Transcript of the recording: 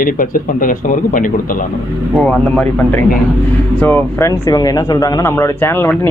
Daily purchase பண்ணுற கஸ்டமருக்கு பண்ணி கொடுத்துடலாம் நம்ம. ஓ, அந்த மாதிரி பண்ணுறீங்க. ஸோ ஃப்ரெண்ட்ஸ், இவங்க என்ன சொல்கிறாங்கன்னா, நம்மளோட சேனல் வந்துட்டு.